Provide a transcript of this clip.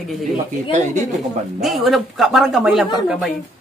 Sige, sige. Di makita eh. Dito ka banda. Di, wala, parang kamay lang, parang kamay.